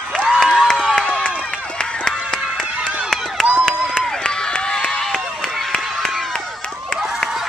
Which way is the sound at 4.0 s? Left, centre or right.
Centre.